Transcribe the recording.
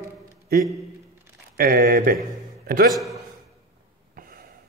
y B. Entonces,